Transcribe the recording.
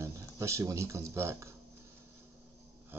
Especially when he comes back.